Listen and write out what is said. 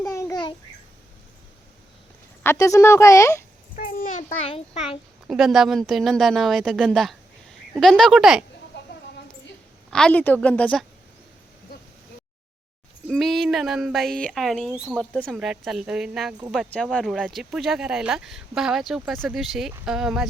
आत्याचं नाव काय आहे? गंधा म्हणतोय. नंदा नाव आहे तर गंधा. गंधा कुठं आहे? आली तो गंधा जा. मी, ननंदबाई आणि समर्थ सम्राट चाललोय नागोबाच्या वारुळाची पूजा करायला. भावाच्या उपासा दिवशी माझ्या.